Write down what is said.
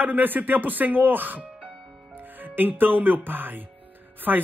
Nesse tempo, Senhor. Então, meu Pai, faz